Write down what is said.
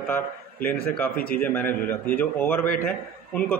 लेने से काफ़ी चीज़ें मैनेज हो जाती है। जो ओवरवेट है उनको।